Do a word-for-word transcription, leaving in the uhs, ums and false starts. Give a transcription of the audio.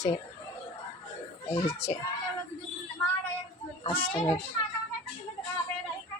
এই হচ্ছে আশ্রমের।